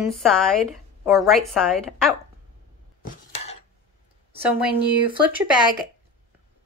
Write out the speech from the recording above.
Inside or right side out. So when you flipped your bag